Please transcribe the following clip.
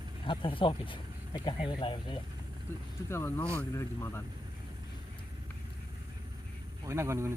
Hatte sopi. Ekka hebe lage je. Tui to abar no hoi gile madan. Oi na goni goni.